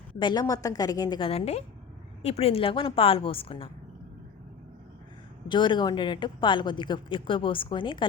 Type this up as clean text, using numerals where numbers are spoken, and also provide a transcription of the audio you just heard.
బెల్లం మొత్తం కరిగింది కదండి. ఇప్పుడు ఇందులో మనం పాలు పోసుకున్నాం. జోరుగా ఉండేటట్టు పాలు కొద్దిగా ఎక్కువ పోసుకొని.